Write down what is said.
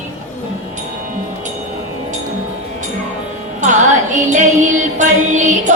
ആലിലയിൽ പള്ളി.